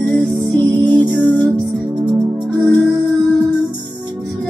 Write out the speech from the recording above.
The sea drops.